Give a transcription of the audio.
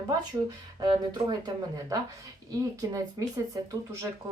Бачу, не трогайте мене. Да? І кінець місяця тут уже.